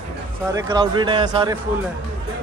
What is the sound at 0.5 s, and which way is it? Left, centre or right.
Speech, centre.